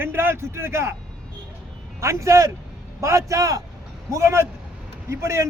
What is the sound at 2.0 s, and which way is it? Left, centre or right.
A man's voice, right.